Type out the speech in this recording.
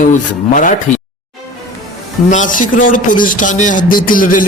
News Marathi. Nashik road police Thane हद्दीतील railway.